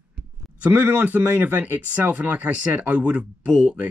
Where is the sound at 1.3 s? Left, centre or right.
Right.